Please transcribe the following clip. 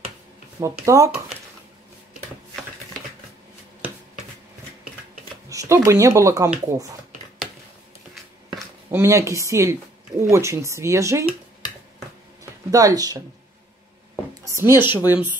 Вот так. Чтобы не было комков. У меня кисель очень свежий. Дальше. Смешиваем с